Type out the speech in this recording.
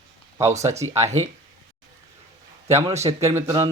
पावसाची आहे. त्यामुळे शेतकरी मित्रांनो.